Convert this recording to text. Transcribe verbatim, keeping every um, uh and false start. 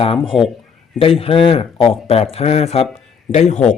ามหก ได้ ห้า ออก แปดห้า ครับ ได้ หก